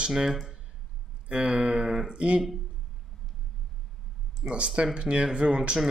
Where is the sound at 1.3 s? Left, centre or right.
Right.